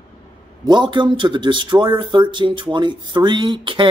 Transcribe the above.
Welcome to the Destroyer 1320 3K.